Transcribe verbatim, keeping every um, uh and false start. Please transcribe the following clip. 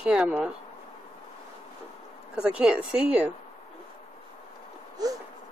Camera. 'Cause I can't see you.